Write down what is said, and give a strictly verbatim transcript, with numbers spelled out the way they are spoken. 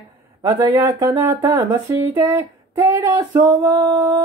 鮮やかな魂で照らそう。